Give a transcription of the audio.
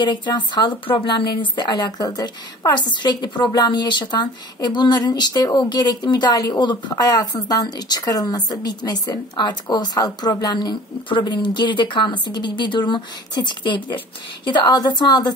Gerektiren sağlık problemlerinizle alakalıdır. Varsa sürekli problemi yaşatan bunların işte o gerekli müdahale olup hayatınızdan çıkarılması, bitmesi, artık o sağlık probleminin geride kalması gibi bir durumu tetikleyebilir. Ya da aldatma.